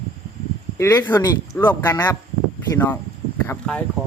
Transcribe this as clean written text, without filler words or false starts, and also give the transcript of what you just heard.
อิเล็กทรอนิกส์ร่วมกันนะครับ พี่น้องครับ ขายของ